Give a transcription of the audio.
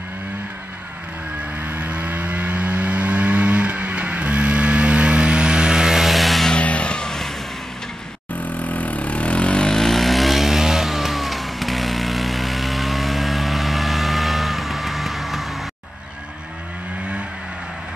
(no speech)